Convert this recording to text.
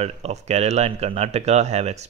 Of Kerala and Karnataka have